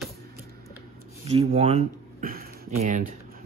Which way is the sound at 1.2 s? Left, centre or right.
Right.